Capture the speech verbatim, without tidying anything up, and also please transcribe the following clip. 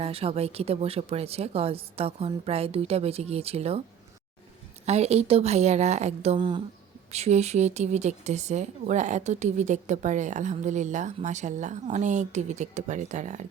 সবাই খেতে বসে পড়েছে, কজ তখন প্রায় দুইটা বেজে গিয়েছিল। আর এই তো ভাইয়ারা একদম শুয়ে শুয়ে টিভি দেখতেছে। ওরা এত টিভি দেখতে পারে, আলহামদুলিল্লাহ, মাশাল্লাহ, অনেক টিভি দেখতে পারে তারা। আর।